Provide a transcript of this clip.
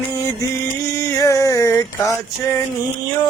দিয়ে কাছে নিও।